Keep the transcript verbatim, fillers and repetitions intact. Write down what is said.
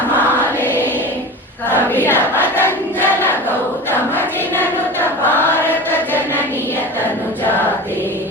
ಕಪಿಲ ಪತಂಜಲ ಗೌತಮ ಜಿನನುತ ಭಾರತ ಜನನಿಯ ತನುಜಾತೆ.